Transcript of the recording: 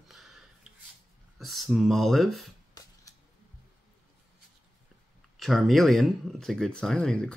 Smoliv. Charmeleon. That's a good sign. That means it could